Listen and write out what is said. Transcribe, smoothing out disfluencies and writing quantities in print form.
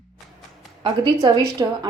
अगदी चविष्ट.